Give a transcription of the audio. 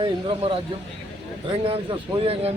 ఇందిరమ్మ రాజ్యం, తెలంగాణ ఇచ్చిన సోనియా గాంధీ.